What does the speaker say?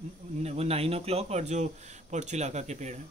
वो 9 o'clock और जो पोर्चुलाका के पेड़ हैं।